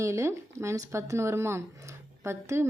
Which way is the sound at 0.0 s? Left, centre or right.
Right.